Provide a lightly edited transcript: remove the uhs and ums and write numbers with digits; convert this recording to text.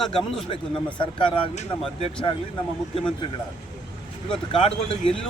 ಗಮನಿಸಬೇಕು ನಮ್ಮ ಸರ್ಕಾರ ಆಗಲಿ, ನಮ್ಮ ಅಧ್ಯಕ್ಷ ಆಗಲಿ, ನಮ್ಮ ಮುಖ್ಯಮಂತ್ರಿಗಳಾಗಲಿ. ಇವತ್ತು ಕಾಡುಗಳು ಎಲ್ಲೂ.